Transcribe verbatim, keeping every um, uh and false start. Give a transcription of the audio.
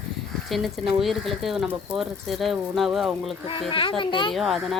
சின்ன சின்ன உயிர்களுக்கு நம்ம போடுற சிறு உணவு அவங்களுக்கு பெருசாக தெரியும். அதனால்.